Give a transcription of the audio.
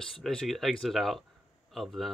Just basically exit out of them.